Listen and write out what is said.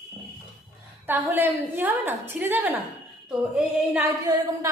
তাহলে ই হবে না, ছিঁড়ে যাবে না। তো এই নাইটির এরকম।